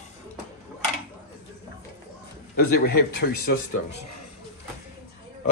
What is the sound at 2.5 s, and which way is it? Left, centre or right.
Speech, left.